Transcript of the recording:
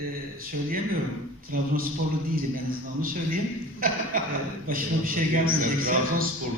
Söyleyemiyorum. Trabzonsporlu değilim, en azından onu söyleyeyim. Başıma bir şey gelmeyecekse. Trabzonsporlu.